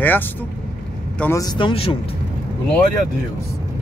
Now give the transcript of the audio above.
Resto, então nós estamos juntos. Glória a Deus.